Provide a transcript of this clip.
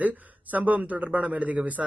சம்பவம் தொடர்பான மேலதிக விசாரணை.